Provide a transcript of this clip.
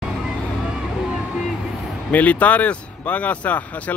Militares van hacia